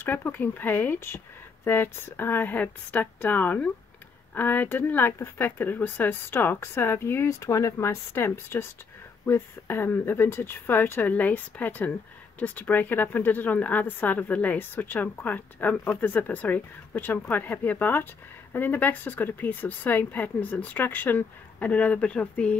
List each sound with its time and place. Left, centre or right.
0.0 s a woman's voice: left
7.2 s a woman's voice: left; by 22.6 s centre